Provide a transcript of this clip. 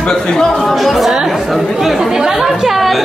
C'était pas dans le cadre.